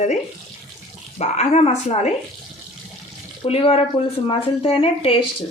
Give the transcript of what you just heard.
అది బాగా మసలాలి. పులిహోర పులుసు మసిలితేనే టేస్ట్.